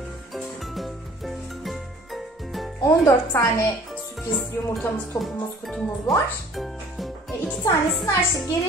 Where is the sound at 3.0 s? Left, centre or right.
Left.